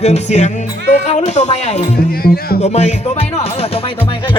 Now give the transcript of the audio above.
เครื่องเสียง ตัวเก่าหรือตัวใหม่ไอ้ ตัวใหม่ ตัวใหม่เนาะ เออ ตัวใหม่ ตัวใหม่